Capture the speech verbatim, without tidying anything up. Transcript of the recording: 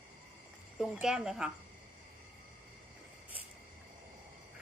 ตรงแก้มเลยค่ะ